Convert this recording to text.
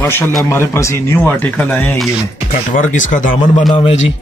माशाल्लाह हमारे पास ये न्यू आर्टिकल आए हैं, ये कटवर्क इसका दामन बना हुआ है जी।